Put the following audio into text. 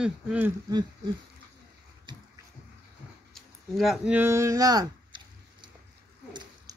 Gap nyu la.